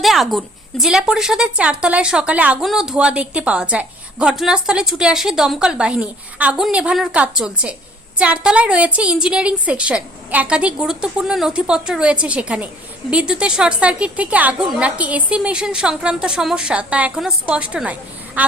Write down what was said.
আগুন। জেলা পরিষদের চারতলায় সকালে আগুন ও ধোঁয়া দেখতে পাওয়া যায়। ঘটনাস্থলে ছুটে আসে দমকল বাহিনী। আগুন নেভানোর কাজ চলছে। চারতলায় রয়েছে ইঞ্জিনিয়ারিং সেকশন। একাধিক গুরুত্বপূর্ণ নথিপত্র রয়েছে সেখানে। বিদ্যুতের শর্ট সার্কিট থেকে আগুন নাকি এসি মেশিন সংক্রান্ত সমস্যা, তা এখনও স্পষ্ট নয়।